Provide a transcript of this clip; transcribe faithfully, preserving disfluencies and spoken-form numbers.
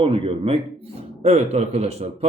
Onu görmek. Evet arkadaşlar.